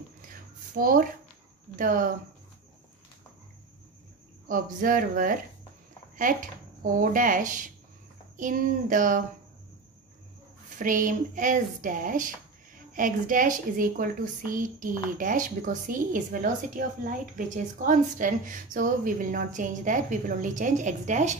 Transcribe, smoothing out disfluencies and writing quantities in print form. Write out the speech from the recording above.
For the observer at O dash in the frame S dash, x dash is equal to ct dash, because c is velocity of light, which is constant, so we will not change that, we will only change x dash.